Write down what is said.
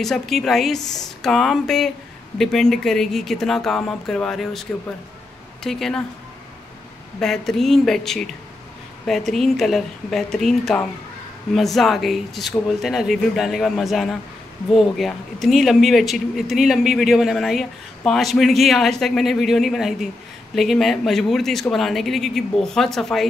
सबकी प्राइस काम पे डिपेंड करेगी, कितना काम आप करवा रहे हो उसके ऊपर, ठीक है ना। बेहतरीन बेडशीट, बेहतरीन कलर, बेहतरीन काम, मज़ा आ गई। जिसको बोलते हैं ना रिव्यू डालने के बाद मज़ा आना, वो हो गया। इतनी लंबी बेडशीट, इतनी लंबी वीडियो मैंने बनाई है, 5 मिनट की आज तक मैंने वीडियो नहीं बनाई थी, लेकिन मैं मजबूर थी इसको बनाने के लिए क्योंकि बहुत सफाई।